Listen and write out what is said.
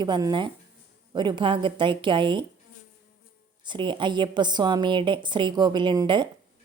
വന്ന് ഒരു ഭാഗത്തേക്കായി ശ്രീ അയ്യപ്പസ്വാമിയുടെ ശ്രീകോവിലുണ്ട്.